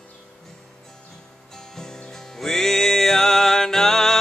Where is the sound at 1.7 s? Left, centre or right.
Centre.